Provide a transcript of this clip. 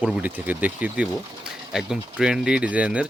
BD থেকে দেখিয়ে দিব একদম ট্রেন্ডি ডিজাইনের।